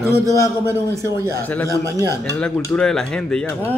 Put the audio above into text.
Tú no te vas a comer un encebollado en la mañana. Esa es la cultura de la gente ya.